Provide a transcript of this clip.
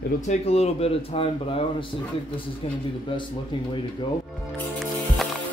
It'll take a little bit of time, but I honestly think this is going to be the best looking way to go.